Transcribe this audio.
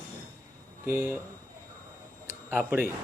કે આપણે.